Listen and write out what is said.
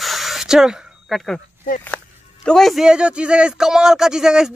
चलो कट करो। तो गाइस ये जो चीज़ है गाइस कमाल का चीज़ है गाइस।